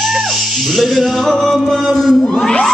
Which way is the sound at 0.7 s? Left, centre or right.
Centre.